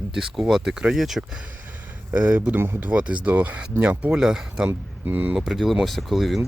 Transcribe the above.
Дискувати краєчок. Будемо готуватись до Дня поля. Там оприділимося, коли він.